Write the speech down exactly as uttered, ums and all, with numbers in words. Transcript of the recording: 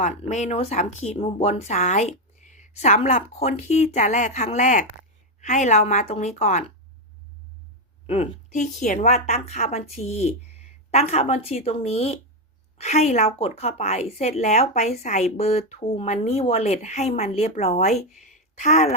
เมนูสามขีดมุมบนซ้าย สำหรับคนที่จะแลกครั้งแรก ให้เรามาตรงนี้ก่อน อืมที่เขียนว่าตั้งค่าบัญชี ตั้งค่าบัญชีตรงนี้ ให้เรากดเข้าไป เสร็จแล้วไปใส่เบอร์ True Money Wallet ให้มันเรียบร้อย ถ้า